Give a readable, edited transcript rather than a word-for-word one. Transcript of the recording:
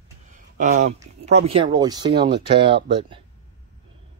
Probably can't really see on the tap, but